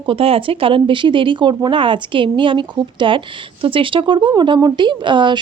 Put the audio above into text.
কোথায় আছে, কারণ বেশি দেরি করব না। আর আজকে এমনি আমি খুব টায়ার্ড, তো চেষ্টা করব মোটামুটি।